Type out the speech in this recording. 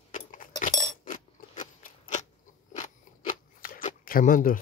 잘 만들었어.